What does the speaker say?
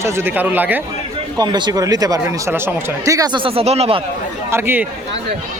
যদি কারোর লাগে কম বেশি করে নিতে পারবেন ইনশাল্লাহ, সমস্যা নেই। ঠিক আছে চাচা, ধন্যবাদ। আর কি।